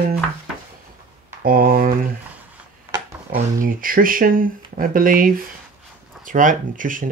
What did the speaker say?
On nutrition, I believe. That's right, nutrition.